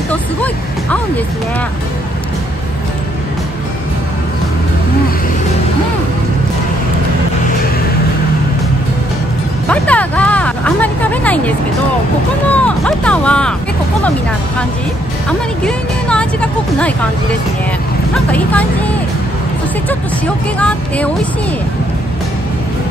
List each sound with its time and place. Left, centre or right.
9.7 s a sound: centre
12.5 s speech: centre
15.2 s speech: centre
18.3 s speech: centre
20.5 s speech: centre